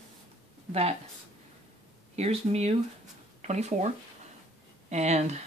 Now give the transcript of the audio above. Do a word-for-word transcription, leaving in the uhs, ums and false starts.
That here's Mu twenty-four, and